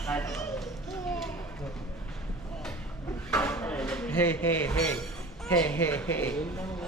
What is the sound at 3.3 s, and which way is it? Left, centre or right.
Speech, centre.